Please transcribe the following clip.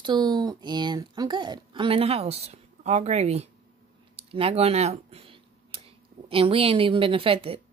Stool, and I'm good. I'm in the house. All gravy. Not going out. And we ain't even been affected.